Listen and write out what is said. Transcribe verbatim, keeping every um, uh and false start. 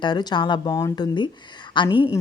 చాలా బాగుంటుంది అని.